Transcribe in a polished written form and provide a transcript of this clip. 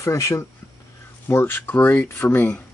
Efficient, works great for me.